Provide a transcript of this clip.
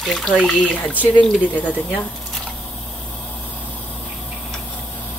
거의 한 700ml 되거든요.